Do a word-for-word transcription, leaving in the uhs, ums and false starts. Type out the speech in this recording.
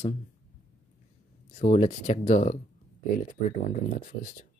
So let's check the, okay, let's put it to one twenty hertz first.